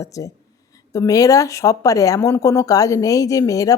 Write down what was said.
তো মেয়েরা সব পারে, এমন কোনো কাজ নেই যে মেয়েরা।